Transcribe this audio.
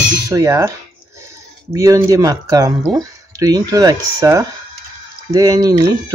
Biso ya bio nde makambo tolingi tolakisa ndenge nini.